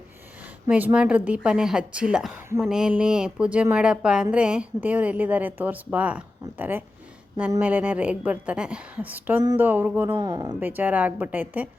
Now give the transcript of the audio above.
ಯಜಮಾನ್ರು ದೀಪನೇ ಹಚ್ಚಿಲ್ಲ. ಮನೆಯಲ್ಲಿ ಪೂಜೆ ಮಾಡಪ್ಪ ಅಂದರೆ ದೇವ್ರು ಎಲ್ಲಿದ್ದಾರೆ ತೋರಿಸ್ಬಾ ಅಂತಾರೆ. ನನ್ನ ಮೇಲೇ ರೇಗಿ ಬರ್ತಾರೆ. ಅಷ್ಟೊಂದು ಅವ್ರಿಗೂ ಬೇಜಾರಾಗ್ಬಿಟ್ಟೈತೆ.